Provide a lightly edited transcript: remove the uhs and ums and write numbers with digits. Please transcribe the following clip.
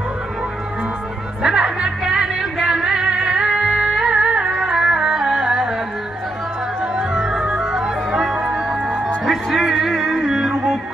ده مهما كان الجمال مسيره.